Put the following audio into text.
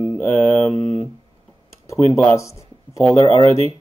Twinblast folder already.